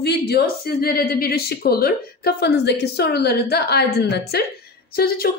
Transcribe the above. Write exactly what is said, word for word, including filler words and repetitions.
Video sizlere de bir ışık olur. Kafanızdaki soruları da aydınlatır. Sözü çok